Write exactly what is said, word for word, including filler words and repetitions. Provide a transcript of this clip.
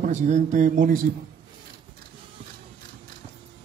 Presidente municipal.